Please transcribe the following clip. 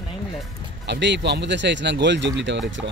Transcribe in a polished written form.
அப்படியே இப்போ 50 வருஷம் ஆயிடுச்சுன்னா gold jubilee tower வச்சிருவாங்க.